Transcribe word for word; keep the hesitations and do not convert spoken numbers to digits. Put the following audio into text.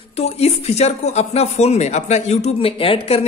तो इस फीचर को अपना फोन में, अपना यूट्यूब में ऐड करने।